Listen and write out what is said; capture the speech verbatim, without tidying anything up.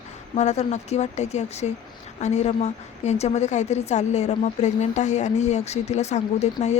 मला तर नक्की वाटतंय की अक्षय आणि रमा यांच्यामध्ये काहीतरी चाललं आहे. रमा प्रेग्नंट आहे आणि हे अक्षय तिला सांगू देत नाही.